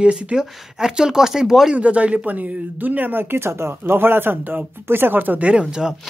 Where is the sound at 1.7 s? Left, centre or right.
Right.